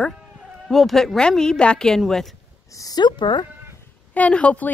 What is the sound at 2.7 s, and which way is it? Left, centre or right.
Speech, left.